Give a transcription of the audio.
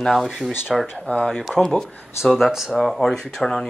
Now if you restart your Chromebook, so that's or if you turn on